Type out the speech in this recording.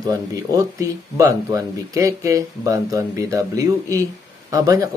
Bantuan BOT, bantuan BKK, bantuan BWE, banyak.